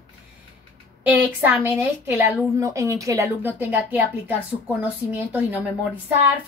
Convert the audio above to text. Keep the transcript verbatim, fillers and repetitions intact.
Exámenes que el alumno, en el que el alumno tenga que aplicar sus conocimientos y no memorizar.